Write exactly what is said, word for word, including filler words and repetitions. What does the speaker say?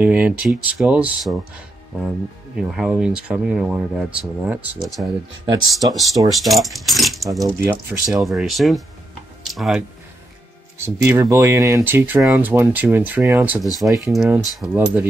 New antique skulls. So, um, you know, Halloween's coming, and I wanted to add some of that. So that's added. That's st- store stock. Uh, they'll be up for sale very soon. Uh, some Beaver Bullion antique rounds, one, two, and three ounce of his Viking rounds. I love that he